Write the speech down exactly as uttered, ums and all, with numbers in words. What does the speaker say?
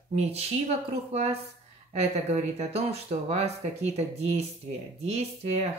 Мечи вокруг вас. Это говорит о том, что у вас какие-то действия, действия.